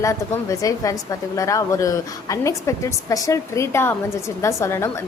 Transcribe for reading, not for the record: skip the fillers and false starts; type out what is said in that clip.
எல்லாத்துக்கும் விஜய் ஃபேன்ஸ் பர்டிகுலராக ஒரு அன்எக்ஸ்பெக்டட் ஸ்பெஷல் ட்ரீட்டாக அமைஞ்சிச்சுன்னு தான் சொல்லணும்.